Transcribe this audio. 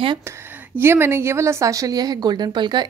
हैं। ये मैंने ये वाला साशे लिया है गोल्डन पर्ल का।